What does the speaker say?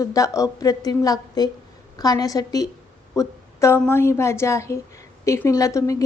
सुद्धा अप्रतिम लागते. खाण्यासाठी उत्तम ही भाजी आहे. टिफिनला तुम्ही.